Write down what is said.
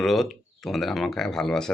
অনুরোধ, তোমাদের আমাকে ভালোবাসা।